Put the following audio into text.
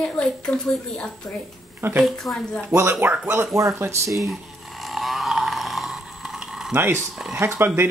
It like completely upright. Okay. It climbs up. Will it work? Will it work? Let's see. Nice. Hexbug, they